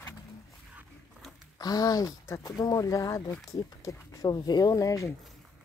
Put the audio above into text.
Ai, tá tudo molhado aqui, porque choveu, né, gente?